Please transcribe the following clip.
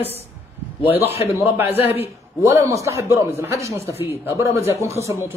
ويضحي بالمربع الذهبي، ولا لمصلحة بيراميدز. ما حدش مستفيد. بيراميدز هيكون خسر.